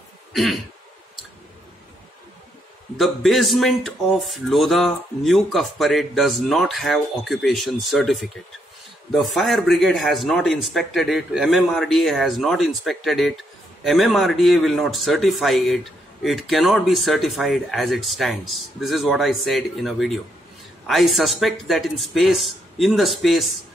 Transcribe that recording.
The basement of Lodha New Cuffe Parade does not have occupation certificate. The fire brigade has not inspected it. MMRDA has not inspected it. MMRDA will not certify it. It cannot be certified as it stands. This is what I said in a video. I suspect that in the space